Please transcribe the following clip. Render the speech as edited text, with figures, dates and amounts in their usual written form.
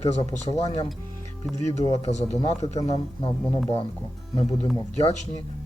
За посиланням під відео та задонатити нам на Монобанку. Ми будемо вдячні.